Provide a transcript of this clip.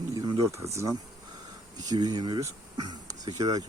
24 Haziran 2021 Zekeriya.